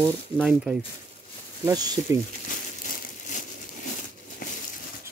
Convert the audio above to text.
495 plus shipping.